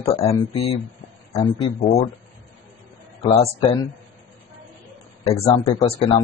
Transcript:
तो MP board class 10 exam papers के नाम।